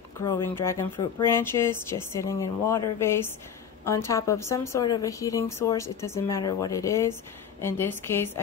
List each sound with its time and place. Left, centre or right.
0.2 s speech: centre